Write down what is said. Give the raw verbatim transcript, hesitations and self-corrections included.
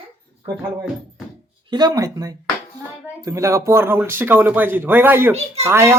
Cut हलवायला हिला माहित नाही. नाही बाई. तुम्ही लगा पोरांना उलट शिकवलं पाहिजे, होय का? आय.